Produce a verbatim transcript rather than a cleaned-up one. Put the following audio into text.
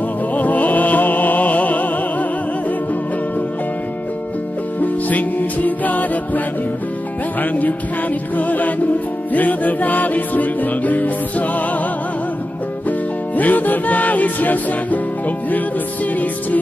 Sing to God a brand new, brand new canticle, and fill the valleys with a new song. Fill the valleys, yes, and go fill the cities too.